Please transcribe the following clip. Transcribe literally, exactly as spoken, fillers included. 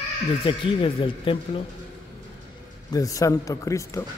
Desde aquí, desde el templo del Santo Cristo.